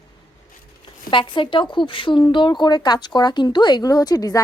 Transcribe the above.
Back সাইডটাও খুব সুন্দর করে কাজ করা কিন্তু। এগুলো হচ্ছে ডিজাইন।